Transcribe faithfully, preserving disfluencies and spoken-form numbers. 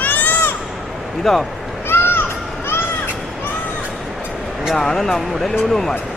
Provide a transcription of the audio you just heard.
ഇതോ, ഇതാണ് നമ്മുടെ ലുലു മാൾ.